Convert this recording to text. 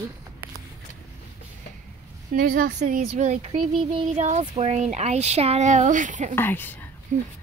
And there's also these really creepy baby dolls wearing eyeshadow. Eyeshadow.